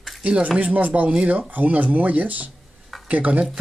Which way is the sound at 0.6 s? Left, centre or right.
Right.